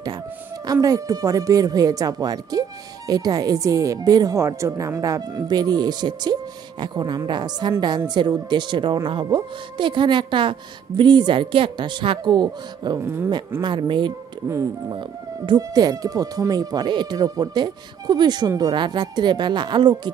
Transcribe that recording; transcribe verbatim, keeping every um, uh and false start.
আমরা একটু পরে বের হয়ে যাব আর কি। এটা এই যে বের হওয়ার জন্য আমরা বেরিয়ে এসেছি। এখন আমরা সানডান্সের উদ্দেশ্যে রওনা হব। তো এখানে একটা ব্রিজ আর কি, একটা সাঁকো মারমেড ঢুকতে আর কি প্রথমেই পড়ে। এটার ওপর দিয়ে খুবই সুন্দর আর রাত্রেবেলা আলোকিত।